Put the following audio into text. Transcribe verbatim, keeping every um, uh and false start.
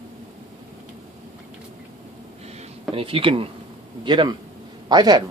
And if you can get them, I've had